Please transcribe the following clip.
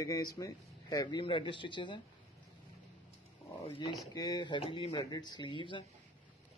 गए इसमें heavy embroidered stitches हैं और ये इसके heavily embroidered sleeves हैं।